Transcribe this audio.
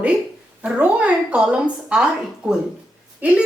Row and columns are equal. ಇಲ್ಲಿ.